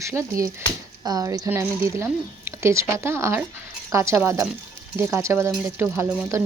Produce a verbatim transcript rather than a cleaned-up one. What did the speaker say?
মশলা দিয়ে আর এখানে আমি দিয়ে দিলাম তেজপাতা আর কাঁচা বাদাম। দিয়ে কাঁচা বাদামটা একটু ভালো মতো।